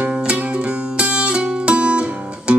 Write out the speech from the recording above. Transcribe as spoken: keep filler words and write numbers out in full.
(no speech)